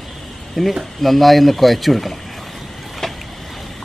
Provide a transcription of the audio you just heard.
ഇനി നന്നായി ഒന്ന് കുഴച്ച് കൊടുക്കണം.